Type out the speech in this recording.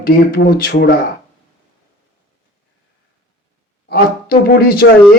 Depot ছোড়া। আত্মপরিচয়ে।